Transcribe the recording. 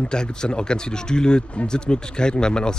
Da gibt es dann auch ganz viele Stühle und Sitzmöglichkeiten, weil man auch